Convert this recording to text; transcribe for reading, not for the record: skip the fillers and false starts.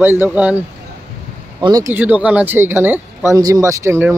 Mobile দোকান, অনেক কিছু দোকান আছে এখানে পানজিম বাস স্ট্যান্ডের।